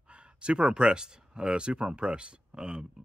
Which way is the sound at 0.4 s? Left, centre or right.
Right.